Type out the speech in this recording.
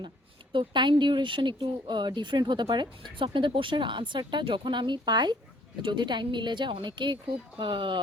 না। তো time duration একটু ডিফারেন্ট হতে পারে। সো আপনাদের প্রশ্নের আনসারটা যখন আমি পাই, যদি টাইম মিলে যায়, অনেকে খুব